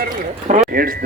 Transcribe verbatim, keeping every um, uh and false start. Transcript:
AIDS.